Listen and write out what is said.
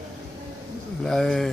La